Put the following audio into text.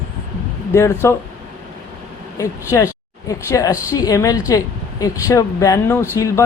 150 180 mlचे 192 सीलबंद.